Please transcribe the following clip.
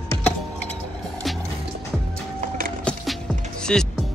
6.